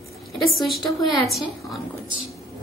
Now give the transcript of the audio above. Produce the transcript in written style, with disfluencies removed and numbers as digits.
এটা switch off হয়ে আছে, অন করছি।